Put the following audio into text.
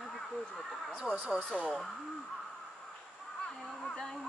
工場とか。そうそうそう。おはようございます。